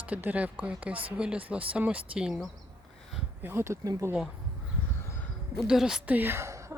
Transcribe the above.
Деревко якесь вилізло самостійно. Його тут не було. Буде рости.